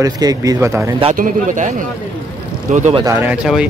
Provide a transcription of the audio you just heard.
और इसके 1.20 बता रहे हैं। दांतों में कुछ बताया उन्होंने? दो दो बता रहे हैं। अच्छा भाई।